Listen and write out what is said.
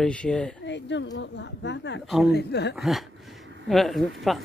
Appreciate. It doesn't look that bad actually. But In fact,